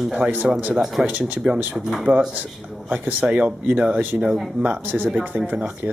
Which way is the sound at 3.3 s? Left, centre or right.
Right.